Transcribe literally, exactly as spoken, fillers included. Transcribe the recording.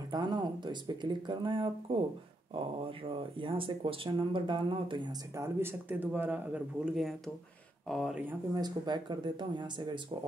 हटाना हो तो इस पर क्लिक करना है आपको, और यहाँ से क्वेश्चन नंबर डालना हो तो यहाँ से डाल भी सकते हैं दोबारा अगर भूल गए हैं तो। और यहाँ पे मैं इसको बैक कर देता हूँ। यहाँ से अगर इसको।